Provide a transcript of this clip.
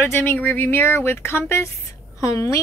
Dimming rearview mirror with compass, HomeLink.